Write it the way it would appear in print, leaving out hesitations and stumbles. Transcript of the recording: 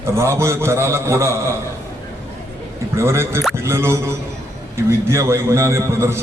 రాబోయే తరాలకు కూడా ఇప్పుడు ఎవరైతే పిల్లలు ఈ విద్యా వైజ్ఞానిక ప్రదర్శన.